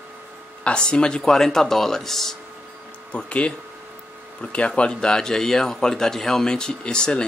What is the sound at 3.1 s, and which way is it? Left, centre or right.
A man's voice, centre.